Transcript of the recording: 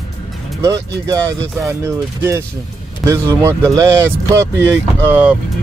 Look, you guys, it's our new addition. This is the last puppy of